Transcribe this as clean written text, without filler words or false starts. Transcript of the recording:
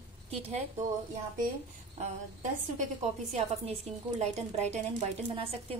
Kit है। तो यहाँ पे 10 रुपये के कॉफ़ी से आप अपनी स्किन को लाइटन, ब्राइटन एंड वाइटन बना सकते हो।